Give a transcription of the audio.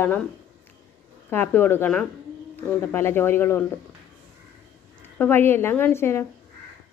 കാപ്പി കൊടുക്കണം, അങ്ങനത്തെ പല ജോലികളുമുണ്ട്. അപ്പോൾ വഴിയെല്ലാം കാണിച്ചു തരാം.